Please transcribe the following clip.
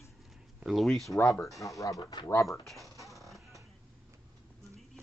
Luis Robert, not Robert. Robert.